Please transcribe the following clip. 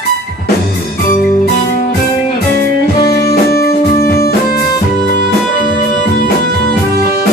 (no speech)